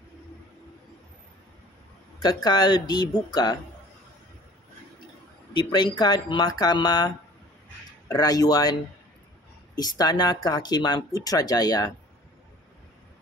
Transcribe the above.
Kekal dibuka di peringkat Mahkamah Rayuan Istana Kehakiman Putrajaya.